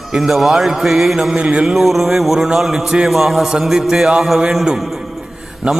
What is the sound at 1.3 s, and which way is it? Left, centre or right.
Speech, right.